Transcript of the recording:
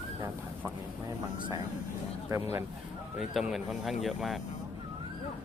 จะถ่ายฝั่งนี้ไม่ให้บังแสงเติมเงินวันนี้เติมเงินค่อนข้างเยอะมาก